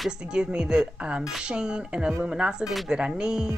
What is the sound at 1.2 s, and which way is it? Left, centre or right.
Speech, centre.